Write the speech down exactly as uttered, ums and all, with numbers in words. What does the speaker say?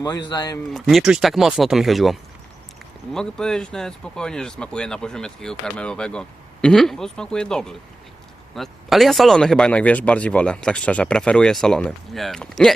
Moim zdaniem Nie czuć tak mocno, to mi chodziło. Mogę powiedzieć nawet spokojnie, że smakuje na poziomie takiego karmelowego. Mhm. No bo smakuje dobrze. Ale ja solony chyba jednak, wiesz, bardziej wolę, tak szczerze, preferuję solony. Nie wiem. Nie,